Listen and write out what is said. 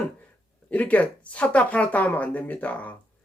이렇게 샀다 팔았다 하면 안 됩니다.